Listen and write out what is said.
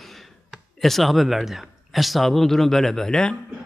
Eshabı verdi. Eshabın durum böyle böyle.